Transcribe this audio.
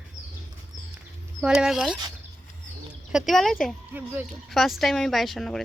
বল এবার বল, সত্যি ভালো হয়েছে? ফার্স্ট টাইম আমি পায়েস রান্না করেছি।